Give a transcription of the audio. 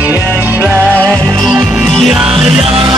En blij. Ja, ja.